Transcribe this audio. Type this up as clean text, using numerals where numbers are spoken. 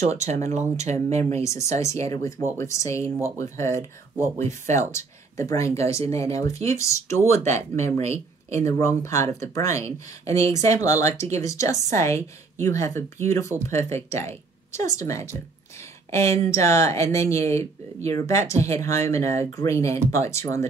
Short-term and long-term memories associated with what we've seen, what we've heard, what we've felt. The brain goes in there. Now, if you've stored that memory in the wrong part of the brain, and the example I like to give is just say you have a beautiful, perfect day. Just imagine. And then you're about to head home and a green ant bites you on the